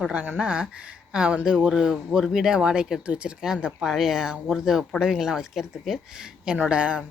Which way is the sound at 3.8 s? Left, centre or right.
Centre.